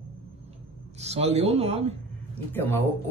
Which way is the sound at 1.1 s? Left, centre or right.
Centre.